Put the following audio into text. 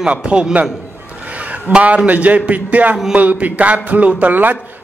មកភូមិហ្នឹង។ បាននិយាយពីផ្ទះ មើលពីកើតធ្លុះតឡាច់។